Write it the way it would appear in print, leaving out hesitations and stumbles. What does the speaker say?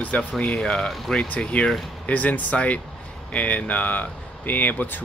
Was definitely great to hear his insight and being able to.